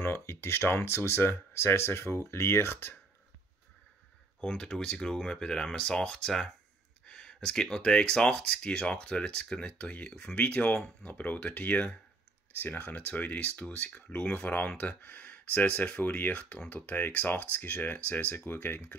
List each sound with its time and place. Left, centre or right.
0.0 s speech: left
4.4 s speech: centre
10.7 s speech: centre
11.1 s speech: left